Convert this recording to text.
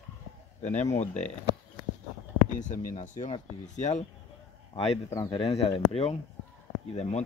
Tenemos de inseminación artificial, hay de transferencia de embrión y de monte.